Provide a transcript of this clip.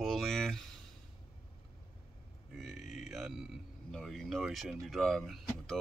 Pull in. I know you know he shouldn't be driving with